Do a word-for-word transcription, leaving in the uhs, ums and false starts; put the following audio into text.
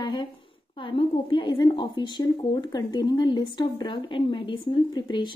है? Pharmacopoeia is an official code containing a list of drug and medicinal preparation.